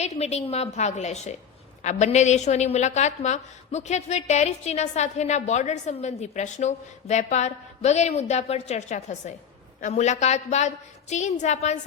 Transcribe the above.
મિટિંગમાં ભાગ લેશે. આ બંને દેશોની મુલાકાતમાં મુખ્યત્વે ટેરિફ, ચીના સાથેના બોર્ડર સંબંધી પ્રશ્નો, વેપાર વગેરે મુદ્દા પર ચર્ચા થશે. આ મુલાકાત બાદ ચીન જાપાન.